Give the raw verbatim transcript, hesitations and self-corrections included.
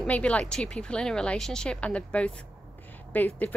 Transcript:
Maybe like two people in a relationship and they've both, both, they've